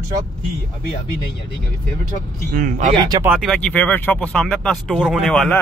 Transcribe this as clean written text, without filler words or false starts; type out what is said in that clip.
Shop थी, अभी नहीं है, ठीक है, अभी फेवरेट शॉप थी। अभी चपाती भाई की फेवरेट शॉप और सामने अपना स्टोर होने वाला।